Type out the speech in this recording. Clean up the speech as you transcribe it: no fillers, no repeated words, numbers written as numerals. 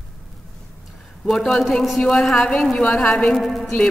What all things you are having? You are having